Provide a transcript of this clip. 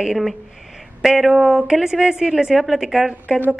Irme. Pero, ¿qué les iba a decir? Les iba a platicar qué es lo